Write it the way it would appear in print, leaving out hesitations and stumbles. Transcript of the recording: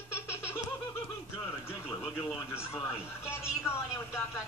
Good, a giggler. We'll get along just fine. Kathy, you go on in with Doctor.